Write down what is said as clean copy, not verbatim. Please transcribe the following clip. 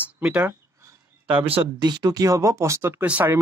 Metre. তাৰপিছত দিশটো কি হ'ব? প্ৰস্থতকৈ 4।